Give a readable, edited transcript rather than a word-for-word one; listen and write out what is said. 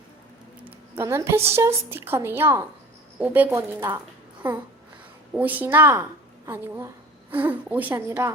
이거는 패션 스티커네요. 500원이나. 옷이나 아니구나. 옷이 아니라.